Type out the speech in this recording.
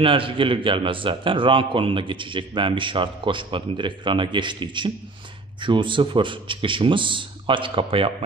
Enerji gelir gelmez zaten run konumuna geçecek. Ben bir şart koşmadım. Direkt run'a geçtiği için Q0 çıkışımız aç kapa yapma.